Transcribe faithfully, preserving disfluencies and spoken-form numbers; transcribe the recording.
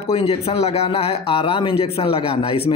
आपको इंजेक्शन लगाना है, आराम इंजेक्शन लगाना है। इसमें।